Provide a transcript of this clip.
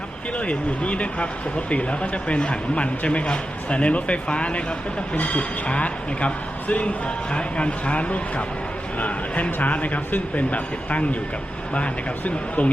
ครับที่เราเห็นอยู่นี่นะครับปกติแล้วก็จะเป็นถังน้ำมันใช่ไหมครับแต่ในรถไฟฟ้านะครับก็จะเป็นจุดชาร์จนะครับซึ่งจะใช้การชาร์จร่วมกับ แท่นชาร์จนะครับ ซึ่งเป็นแบบติดตั้งอยู่กับบ้านนะครับ ซึ่งตรง